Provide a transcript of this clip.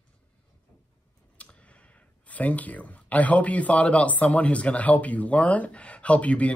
Thank you. I hope you thought about someone who's going to help you learn, help you be